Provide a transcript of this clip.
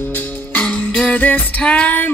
Under this time.